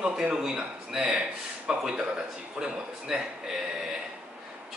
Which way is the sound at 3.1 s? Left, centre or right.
Centre.